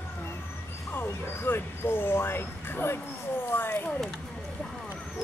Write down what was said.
Oh, good boy. Good boy. What a good dog.